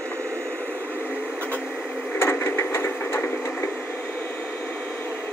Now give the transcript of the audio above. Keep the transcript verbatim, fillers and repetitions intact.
(no speech)